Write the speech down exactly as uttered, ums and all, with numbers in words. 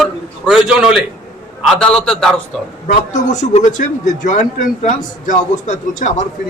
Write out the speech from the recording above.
প্রয়োজন হলে আদালতের দ্বারস্থ হবে। ব্রাত্য বসু বলেছেন যে জয়েন্ট এন্ট্রান্স যা অবস্থা চলছে, আবার ফিরিয়ে।